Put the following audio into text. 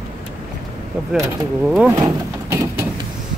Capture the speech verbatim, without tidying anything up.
점프대 놔두고.